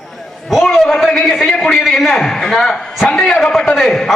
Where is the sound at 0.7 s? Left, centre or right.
Centre.